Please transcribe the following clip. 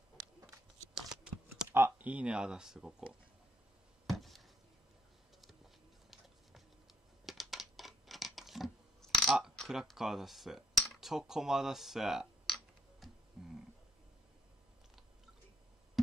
あ、いいね、あざっす、ここ。あ、クラッカーだっす。チョコもあざっす。うん。